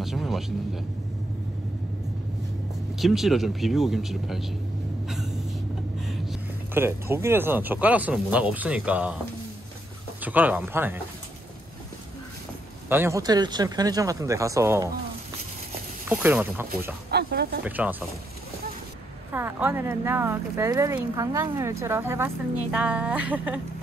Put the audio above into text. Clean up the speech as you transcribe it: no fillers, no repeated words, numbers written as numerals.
맛있으면 맛있는데 김치를 좀 비비고 김치를 팔지. 그래, 독일에서는 젓가락 쓰는 문화가 없으니까 젓가락 안 파네. 나중에 호텔 1층 편의점 같은 데 가서 포크 이런 거 좀 갖고 오자. 아, 그러자. 맥주 하나 사고. 자, 오늘은요, 그 베를린 관광을 주로 해봤습니다.